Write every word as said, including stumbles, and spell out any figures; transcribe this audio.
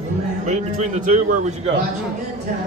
Between the two, where would you go?